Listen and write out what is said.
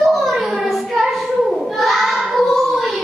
Историю расскажу. Какую?